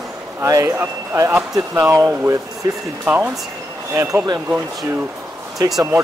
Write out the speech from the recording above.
I upped it now with 15 pounds, and probably I'm going to take some more.